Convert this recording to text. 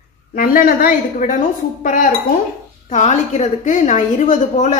நல்லெண்ணெய் தான் இதுக்கு விடணும், சூப்பராக இருக்கும். தாளிக்கிறதுக்கு நான் 20 போல்.